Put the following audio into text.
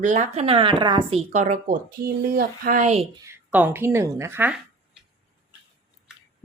ลัคนาราศีกรกฎที่เลือกไพ่กองที่1นะคะ